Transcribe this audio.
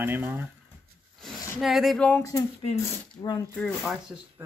My name on it? No, they've long since been run through, I suspect.